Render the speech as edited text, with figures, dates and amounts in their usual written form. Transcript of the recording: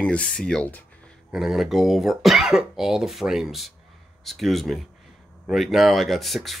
Is sealed, and I'm going to go over all the frames. Excuse me. Right now I got 6